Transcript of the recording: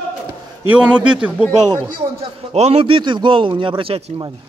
И он убитый в голову. Он убитый в голову, не обращайте внимания.